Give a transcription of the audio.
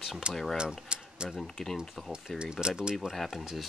And play around rather than getting into the whole theory. But I believe what happens is